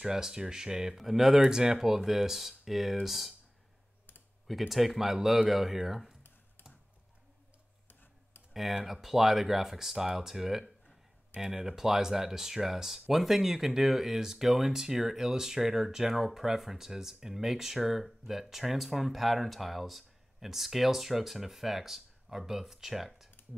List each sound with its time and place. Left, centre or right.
0.0 s speech: centre
0.9 s speech: centre
4.5 s speech: centre
7.9 s a sound: left
8.7 s speech: centre